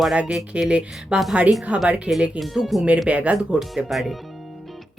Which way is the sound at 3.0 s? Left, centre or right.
Right.